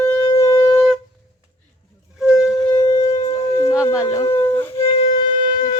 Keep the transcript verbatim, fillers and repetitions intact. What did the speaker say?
বাবালো।